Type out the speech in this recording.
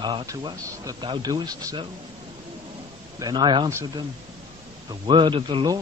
Are to us, that thou doest so? Then I answered them, The word of the Lord.